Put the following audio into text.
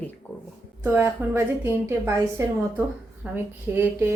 Bake করব। তো এখন বাজে 3:22-এর মতো। আমি খেয়ে টেয়ে।